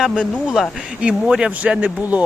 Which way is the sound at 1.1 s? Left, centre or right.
Centre.